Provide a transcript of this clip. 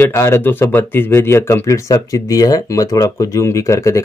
RS 232 भी दिया, complete सब चीज दिया है। मैं थोड़ा आपको जूम भी करके दिखा।